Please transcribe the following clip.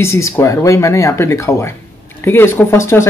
square, वही मैंने यहाँ पे लिखा हुआ है, ठीक है। इसको फर्स्ट और।